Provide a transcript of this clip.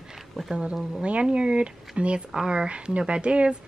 with a little lanyard. And these are No Bad Days.